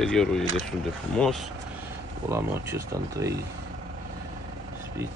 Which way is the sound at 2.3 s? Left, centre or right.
Centre.